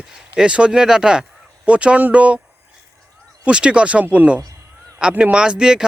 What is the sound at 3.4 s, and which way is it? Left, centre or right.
Speech, centre.